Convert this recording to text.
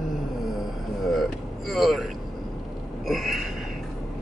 Alright.